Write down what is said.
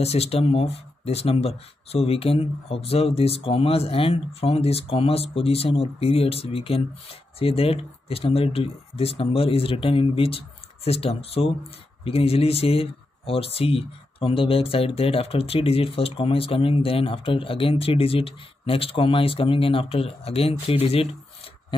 The system of this number. So we can observe these commas, and from these commas position or periods we can say that this number is written in which system. So we can easily say or see from the back side that after 3 digit first comma is coming, then after again 3 digit next comma is coming, and after again 3 digit.